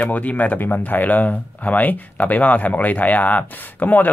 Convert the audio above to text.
有冇啲咩特別問題啦？係咪？嗱，俾翻個題目你睇下。咁我就。